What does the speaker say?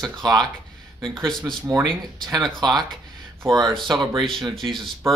O'clock. Then Christmas morning, 10 o'clock, for our celebration of Jesus' birth.